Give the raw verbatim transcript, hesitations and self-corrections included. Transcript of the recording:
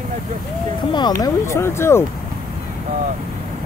Come on, man. What are you trying to do? Uh,